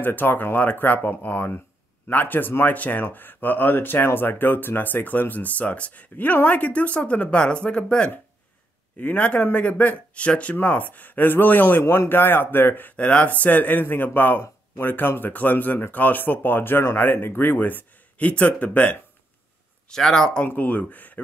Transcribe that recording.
They're talking a lot of crap on not just my channel, but other channels I go to and I say Clemson sucks. If you don't like it, do something about it. Let's make a bet. If you're not going to make a bet, shut your mouth. There's really only one guy out there that I've said anything about when it comes to Clemson or college football in general and I didn't agree with. He took the bet. Shout out Uncle Lou.